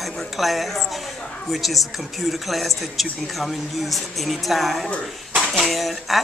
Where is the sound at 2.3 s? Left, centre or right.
Centre.